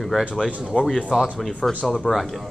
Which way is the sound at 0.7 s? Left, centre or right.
Left.